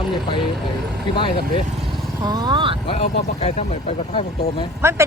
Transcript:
นี่ไปไอ้พี่ไม้ทำเด้ อ๋อ ไว้เอาบ่ไกลทำไมไปประเทศของโตไหม มันเป็น